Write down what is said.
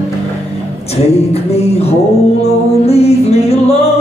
Take me whole or leave me alone.